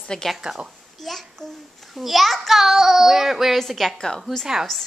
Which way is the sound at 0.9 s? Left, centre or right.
Centre.